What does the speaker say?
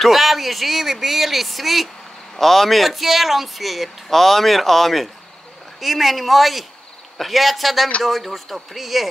Zdravi, živi bili svi. Amin. Po cijelom svijetu. Amin, amin. I meni moji djeca da mi dojdu što prije.